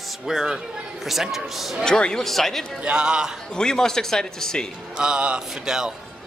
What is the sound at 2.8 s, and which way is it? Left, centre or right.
Speech, centre.